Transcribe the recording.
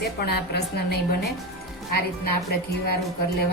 પણ આ પ્રશ્ન નહીં બને. આ રીતના આપણે ઘીવાળું કરી લેવાનું.